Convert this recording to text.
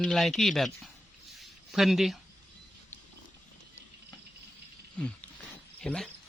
อะไรที่แบบ เพลินดี เห็นไหม